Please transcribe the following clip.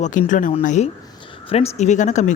ఒక ఇంట్లోనే ఉన్నాయి. ఫ్రెండ్స్, ఇవి కనుక మీకు.